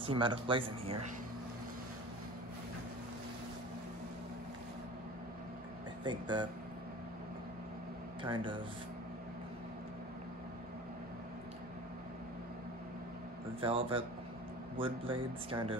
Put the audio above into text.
Seem out of place in here. I think the kind of velvet wood blades kind